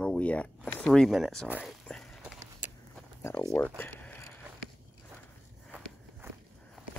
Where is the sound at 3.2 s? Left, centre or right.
Centre.